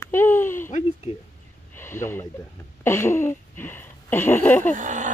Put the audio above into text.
Why you scared? You don't like that, huh?